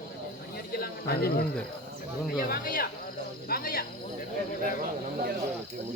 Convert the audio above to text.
இவங்க.